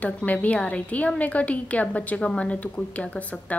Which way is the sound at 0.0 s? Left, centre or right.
Centre.